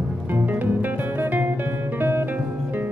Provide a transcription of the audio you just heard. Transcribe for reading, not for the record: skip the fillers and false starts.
(no speech)